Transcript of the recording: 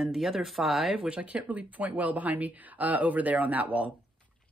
And the other 5, which I can't really point well behind me, over there on that wall.